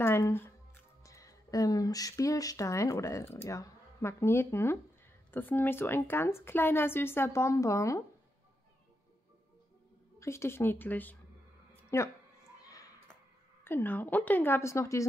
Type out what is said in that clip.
Kleinen Spielstein oder ja, Magneten. Das ist nämlich so ein ganz kleiner süßer Bonbon. Richtig niedlich. Ja. Genau. Und dann gab es noch diesen